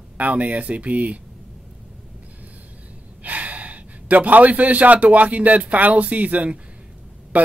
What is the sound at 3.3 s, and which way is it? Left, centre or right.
Speech, right.